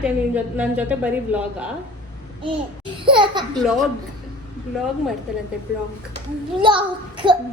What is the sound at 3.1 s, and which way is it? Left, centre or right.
Speech, centre.